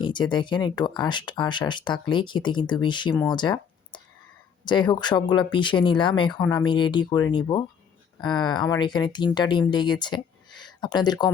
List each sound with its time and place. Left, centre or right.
0.0 s speech: centre
3.2 s a sound: centre
4.6 s speech: centre